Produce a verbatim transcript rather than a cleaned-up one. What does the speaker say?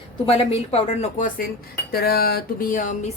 तुम्हाला milk powder नको असेल तर तुम्ही मी.